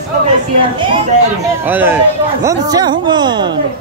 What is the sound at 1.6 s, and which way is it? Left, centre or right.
Speech, centre.